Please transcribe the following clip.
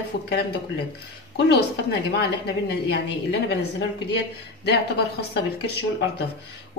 والكلام ده كله. كل وصفاتنا يا جماعة اللي إحنا يعني اللي أنا بنزلها لكم ديت، ده يعتبر خاصة بالكرش والارداف.